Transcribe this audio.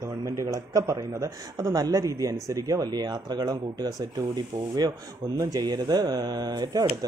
ഗവൺമെൻറ്റുകളൊക്കെ പറയുന്നത്. അത് നല്ല രീതി അനുസരിക്കുക. വലിയ യാത്രകളും കൂട്ടുകാർ സെറ്റ് കൂടി പോവുകയോ ഒന്നും ചെയ്യരുത്. ഏറ്റവും അടുത്ത.